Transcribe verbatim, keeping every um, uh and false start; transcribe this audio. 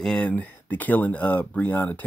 In the killing of Breonna Taylor.